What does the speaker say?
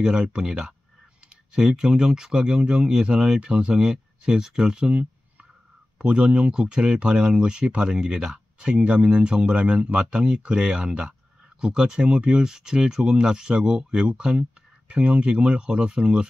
해결할 뿐이다. 세입경정 추가경정 예산안을 편성해 세수결손 보전용 국채를 발행하는 것이 바른 길이다. 책임감 있는 정부라면 마땅히 그래야 한다. 국가 채무 비율 수치를 조금 낮추자고 외국환 평형기금을 헐어쓰는 것은